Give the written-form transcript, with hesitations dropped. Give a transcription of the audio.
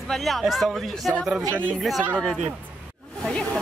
Sbagliato. Stavo traducendo in inglese quello che hai detto.